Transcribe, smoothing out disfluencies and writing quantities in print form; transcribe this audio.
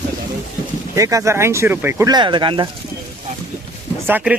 1080 रुपये. कुठला आहे आता कांदा? साखरी.